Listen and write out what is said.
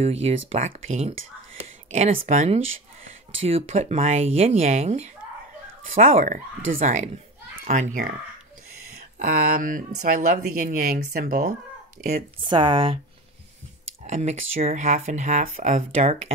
Use black paint and a sponge to put my YinYang flower design on here. So I love the yin-yang symbol. It's a mixture half and half of dark